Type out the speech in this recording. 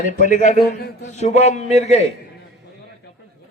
आणि पलीकडून शुभम मिरगे.